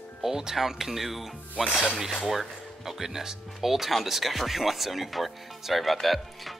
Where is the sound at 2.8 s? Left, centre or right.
Centre.